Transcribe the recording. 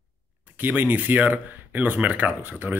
que iba a iniciar en los mercados a través